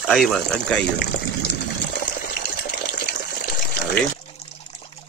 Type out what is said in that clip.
Ahí van, han caído. A ver.